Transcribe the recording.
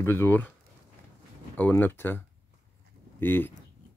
البذور أو النبتة.